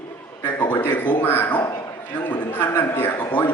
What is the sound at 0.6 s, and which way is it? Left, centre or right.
A man's voice, left.